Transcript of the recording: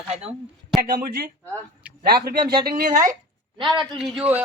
ખાઈ દઉં. ગમુજી, લાખ રૂપિયામાં સેટિંગ નહીં થાય? ના ના, તું જો.